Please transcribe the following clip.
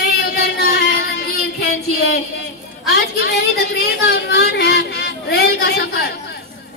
नहीं उतरना है, जंजीर खींचिए। आज की मेरी तकरीर का उन्वान है रेल का सफर।